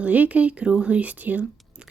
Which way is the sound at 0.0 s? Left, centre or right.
Right.